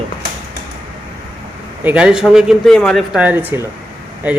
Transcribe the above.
এই গাড়ির সঙ্গে কিন্তু এমআরএফ টায়ারই ছিল। এই যে।